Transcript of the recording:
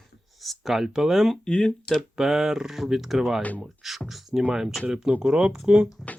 Скальпелем і тепер відкриваємо. Знімаємо черепну коробку.